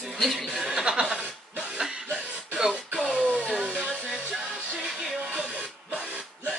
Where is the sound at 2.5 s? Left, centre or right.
Centre.